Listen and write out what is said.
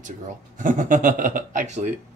It's a girl. Actually,